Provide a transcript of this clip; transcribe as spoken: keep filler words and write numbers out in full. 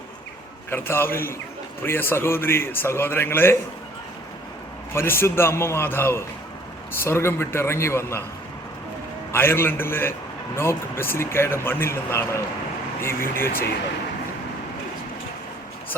കർത്താവിൽ പ്രിയ സഹോദരി സഹോദരങ്ങളെ, പരിശുദ്ധ അമ്മ മാതാവ് സ്വർഗം വിട്ടിറങ്ങി വന്ന അയർലൻഡിലെ നോക്ക് ബസിലിക്കയുടെ മണ്ണിൽ നിന്നാണ് ഈ വീഡിയോ ചെയ്യുന്നത്.